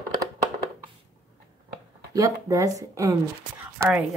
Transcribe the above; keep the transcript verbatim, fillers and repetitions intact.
Yep, that's in. Alright.